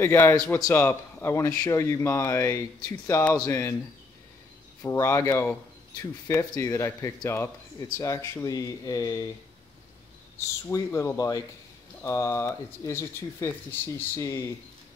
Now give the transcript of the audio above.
Hey guys, what's up? I want to show you my 2000 Virago 250 that I picked up. It's actually a sweet little bike. It is a 250cc.